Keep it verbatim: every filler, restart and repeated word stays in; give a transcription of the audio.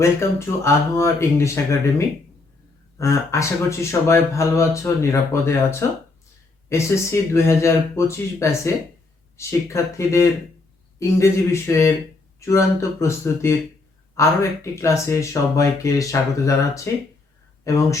Welcome to Anwar English Academy. আশা করছি সবাই ভালো আছো, নিরাপদে আছো। এসএসসি দুই হাজার পঁচিশ ব্যাচে শিক্ষার্থীদের ইংরেজি বিষয়ের চূড়ান্ত প্রস্তুতির আরও একটি ক্লাসে সবাইকে স্বাগত জানাচ্ছি এবং।